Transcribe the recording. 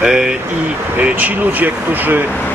I ci ludzie, którzy